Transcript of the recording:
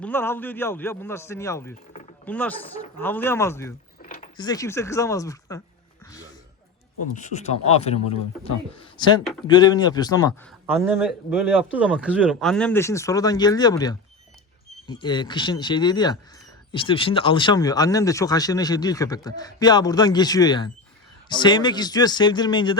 Bunlar havlıyor diye havlıyor. Bunlar size niye havlıyor? Bunlar havlayamaz diyor. Size kimse kızamaz burada. Oğlum sus tamam. Aferin oğlum. Tamam. Sen görevini yapıyorsun ama anneme böyle yaptığı zaman kızıyorum. Annem de şimdi sonradan geldi ya buraya. Kışın şeydeydi ya. İşte şimdi alışamıyor. Annem de çok haşır neşir değil köpekler. Bir buradan geçiyor yani. Sevmek istiyor, sevdirmeyince de.